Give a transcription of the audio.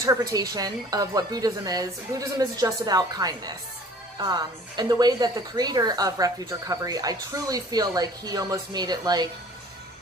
Interpretation of what Buddhism is just about kindness. And the way that the creator of Refuge Recovery, I truly feel like he almost made it like